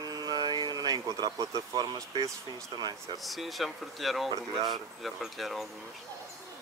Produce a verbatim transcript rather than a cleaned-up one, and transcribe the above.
em, em encontrar plataformas para esses fins também, certo? Sim, já me partilharam algumas. Partilhar. Já partilharam algumas.